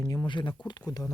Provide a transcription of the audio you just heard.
Може, на куртку, да.